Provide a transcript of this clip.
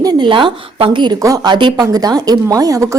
என்னென்னலாம் பங்கு இருக்கோ அதே பங்கு தான் என் மாயாவுக்கும்.